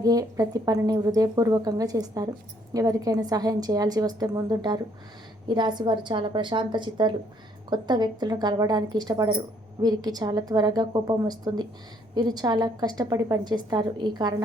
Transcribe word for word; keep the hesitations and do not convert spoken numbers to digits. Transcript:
ప్రతి పనిని హృదయపూర్వకంగా చేస్తారు. ఎవరికైనా సహాయం చేయాల్సి వస్తే ముందుంటారు. ఈ రాశి వారు చాలా ప్రశాంత చిత్తలు. కొత్త వ్యక్తులను కలవడానికి ఇష్టపడరు. వీరికి చాలా త్వరగా కోపం వస్తుంది. వీరు చాలా కష్టపడి పనిచేస్తారు. ఈ కారణం.